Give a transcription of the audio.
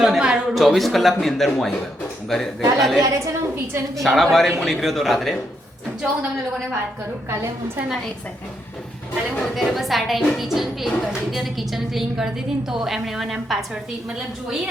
મારું 24 કલાકની અંદર હું આવી ગયો. હું ઘરે ગઈકાલે કાલે અત્યારે છે ને હું કિચન 12:30 હું નીકળ્યો હતો રાત્રે. જો હું તમને લોકોને વાત કરું, કાલે હું છે ને, એક સેકન્ડ, કાલે હું અત્યારે બસ આ ટાઈમે કિચન ક્લીન કરતી હતી અને કિચન ક્લીન કરતી હતી ને તો એમણે મને આમ પાછળથી મતલબ જોઈ.